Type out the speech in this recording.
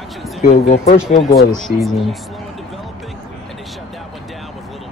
Field goal, first field goal of the season.